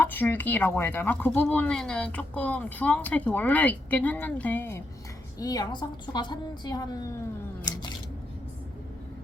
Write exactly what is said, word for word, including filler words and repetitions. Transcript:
줄기라고 해야 되나? 그 부분에는 조금 주황색이 원래 있긴 했는데 이 양상추가 산지 한